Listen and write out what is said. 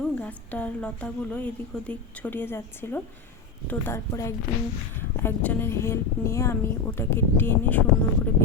গাছটার লতাগুলো এদিক ওদিক ছড়িয়ে যাচ্ছিল। তো তারপর একদিন একজনের হেল্প নিয়ে আমি ওটাকে টেনে সুন্দর করে।